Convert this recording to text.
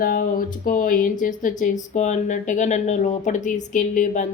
ఓచుకో, ఏం చేస్తో చేసుకో అన్నట్టుగా నన్ను లోపల తీసుకెళ్ళి.